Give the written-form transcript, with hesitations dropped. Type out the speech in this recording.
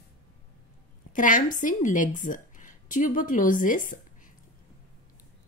Cramps in legs, tuberculosis.